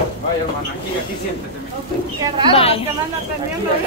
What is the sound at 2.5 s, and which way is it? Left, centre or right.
Speech, centre.